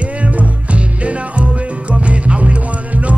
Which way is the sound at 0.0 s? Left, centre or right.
Right.